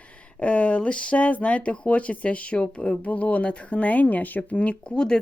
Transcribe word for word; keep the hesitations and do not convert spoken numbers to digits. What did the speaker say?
Е, Лише, знаєте, хочеться, щоб було натхнення, щоб нікуди.